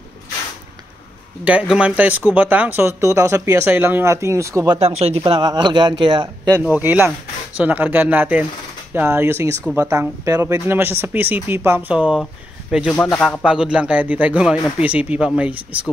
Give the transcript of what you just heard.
Gumamit tayo scuba tank. So 2,000 PSI lang yung ating scuba tank. So hindi pa nakakargahan, kaya yan, okay lang. So nakargahan natin using scuba tank. Pero pwede naman siya sa PCP pump. So medyo nakakapagod lang kaya di tayo gumamit ng PCP pump, may scuba.